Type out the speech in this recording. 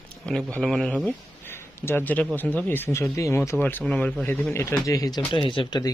অনেক ভালো মানের হবে। যার যেটা পছন্দ হবে স্ক্রিনশট দিয়ে ইমো অথবা হোয়াটসঅ্যাপ নাম্বারে পাঠিয়ে দেবেন। এটার যে হিজাবটা।